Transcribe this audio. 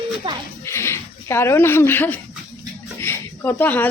কারণ আমরা কত হাঁস।